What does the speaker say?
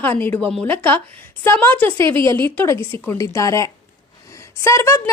ನೀಡುವ ಮೂಲಕ ಸಮಾಜ ಸೇವೆಯಲ್ಲಿ ತೊಡಗಿಸಿಕೊಂಡಿದ್ದಾರೆ. ಸರ್ವಜ್ಞ.